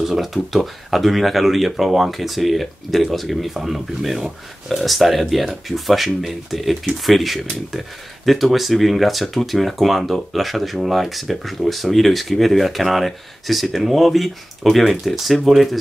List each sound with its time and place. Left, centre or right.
0.0 s speech: centre